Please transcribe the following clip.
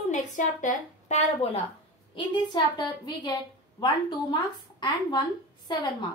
Next chapter, parabola. In this chapter we get 1 2 marks and 1 7 marks.